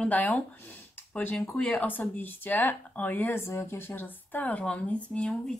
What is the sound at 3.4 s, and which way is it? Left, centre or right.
Speech, left.